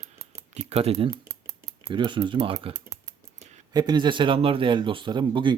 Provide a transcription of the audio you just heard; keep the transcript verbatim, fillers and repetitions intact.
Dikkat edin. Görüyorsunuz değil mi arka? Hepinize selamlar değerli dostlarım. Bugün